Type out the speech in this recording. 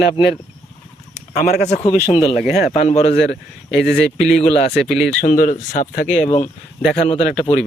আপনার আমার কাছে খুবই সুন্দর লাগে। হ্যাঁ, পান বরজের এই যে পিলিগুলো আছে, পিলির সুন্দর ছাপ থাকে এবং দেখার মতন একটা পরিবেশ।